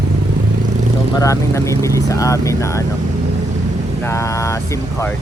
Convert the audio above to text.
So maraming namimili sa amin na ano, na SIM card.